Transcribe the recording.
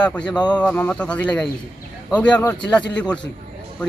কইছে, বাবা বাবা, মামা তো ফাঁসি লাগাই গেছে। ও গিয়ে আমরা চিল্লা চিল্লি করছি।